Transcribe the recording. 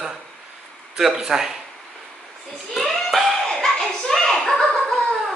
这个比赛。谢谢，来 share。